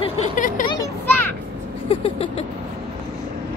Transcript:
Really fast.